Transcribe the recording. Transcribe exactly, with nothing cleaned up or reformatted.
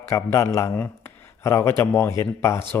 กับด้านหลัง เราก็จะมองเห็นป่าสน